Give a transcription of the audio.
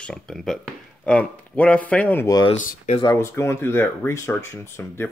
Something. But what I found was, as I was going through that researching some different